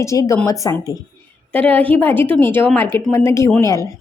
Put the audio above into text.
एक गंमत सांगते. तर ही भाजी तुम्ही जेव्हा मार्केटमधनं घेऊन याल.